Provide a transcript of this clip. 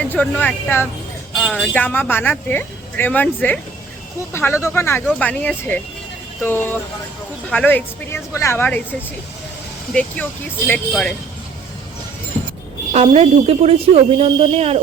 জন্য একটা জামা বানাতে রেমন্ডসে, খুব ভালো দোকান, আগেও বানিয়েছে, তো খুব ভালো এক্সপিরিয়েন্স বলে আবার এসেছি। দেখি ও কি সিলেক্ট করে। আমরা ঢুকে পড়েছি অভিনন্দনে, আর।